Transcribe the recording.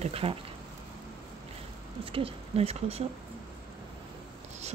The crack. That's good. Nice close up.